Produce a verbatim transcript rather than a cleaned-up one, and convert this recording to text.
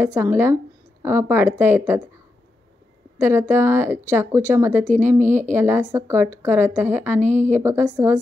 चांगल्या पाडता येतात. तर आता चाकूच्या मदतीने मी याला असं कट करत आहे आणि हे बघा, सहज.